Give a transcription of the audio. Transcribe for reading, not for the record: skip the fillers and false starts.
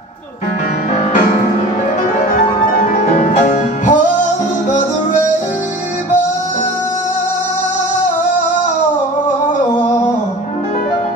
Over the rainbow.